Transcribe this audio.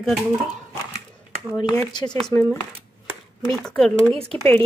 कर लूँगी और ये अच्छे से इसमें मैं मिक्स कर लूँगी। इसकी पेड़ी।